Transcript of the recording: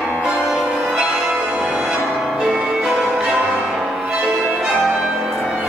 (no speech)